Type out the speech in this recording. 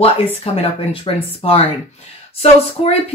What is coming up and transpiring. So Scorpio.